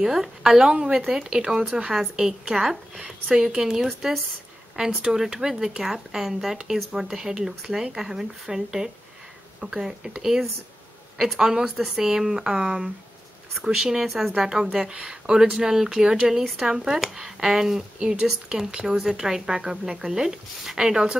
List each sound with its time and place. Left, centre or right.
0.0 s speech: centre
0.4 s speech: centre
11.1 s speech: centre
14.9 s speech: right
15.5 s speech: centre